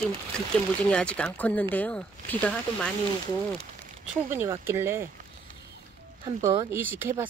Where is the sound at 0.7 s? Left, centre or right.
Centre.